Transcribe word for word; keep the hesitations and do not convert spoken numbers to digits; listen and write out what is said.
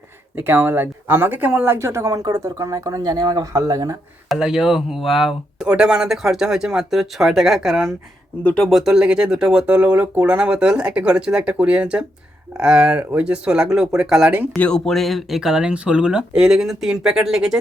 যে কেমন লাগছে। আমাকে কেমন লাগছে ওটা কমেন্ট করো, দরকার নাই, কারণ জানি আমাকে ভালো লাগে না। ভালো লাগছে, ও ওয়াও। ওটা বানাতে খরচা হয়েছে মাত্র ছয় টাকা, কারণ দুটো বোতল লেগেছে। দুটো বোতল ওগুলো কোরানা বোতল, একটা ঘরে ছিল, একটা কুড়িয়ে এনেছে। আর ওই যে শোলাগুলো উপরে কালারিং, যে উপরে এই কালারিং শোলগুলো, এগুলো কিন্তু তিন প্যাকেট লেগেছে।